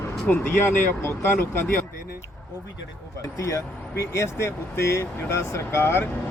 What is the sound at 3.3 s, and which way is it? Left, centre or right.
Speech, left.